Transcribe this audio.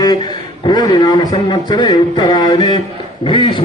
క్రోధి నామ సంవత్సరే ఉత్తరాయణే గ్రీష్మ.